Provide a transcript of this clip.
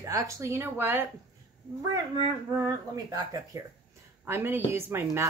Actually, you know what? Let me back up here. I'm going to use my matte.